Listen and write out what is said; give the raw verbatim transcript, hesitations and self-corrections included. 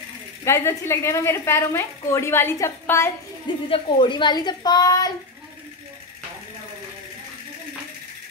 Guys अच्छी लग रही है ना मेरे पैरों में कोड़ी वाली चप्पल। This is a कोड़ी वाली चप्पल।